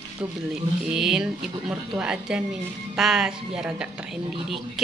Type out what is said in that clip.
Aku beliin ibu mertua aja nih tas biar agak trendy dikit.